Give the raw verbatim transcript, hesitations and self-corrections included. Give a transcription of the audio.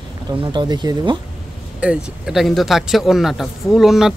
আর ওড়নাটাও দেখিয়ে দেবো। এই যে এটা কিন্তু থাকছে ওড়নাটা, ফুল ওড়না।